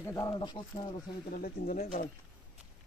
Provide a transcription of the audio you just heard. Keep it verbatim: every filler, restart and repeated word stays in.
দাঁড়ান, একটা পোস্ট, ছবি তুলে তিনজনে দাঁড়ান।